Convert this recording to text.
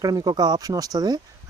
ఇక్కడ మీకు ఒక ఆప్షన్ వస్తుంది.